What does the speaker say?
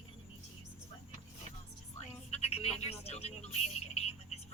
Enemy to use his weapon if he lost his life. But the commander still didn't believe he could aim with this.